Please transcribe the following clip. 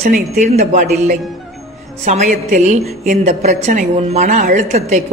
பிரச்சனை தீர்ந்தபாடில்லை. சமயத்தில் இந்த பிரச்சனை உன் மன அழுத்தத்தை.